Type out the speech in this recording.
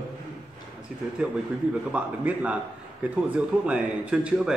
Xin giới thiệu với quý vị và các bạn được biết là cái thuốc rượu thuốc này chuyên chữa về.